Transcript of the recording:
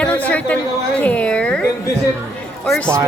Meron certain care or Spark.